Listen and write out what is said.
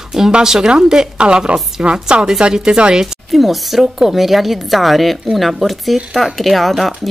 Un bacio grande, alla prossima, ciao tesori e tesore! Vi mostro come realizzare una borsetta creata di